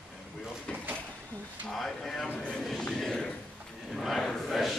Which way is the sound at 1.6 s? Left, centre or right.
Centre.